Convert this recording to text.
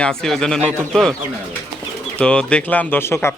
আছি ওই জন্য নতুন তো। তো দেখলাম দর্শক।